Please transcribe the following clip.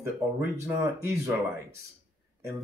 The original Israelites. And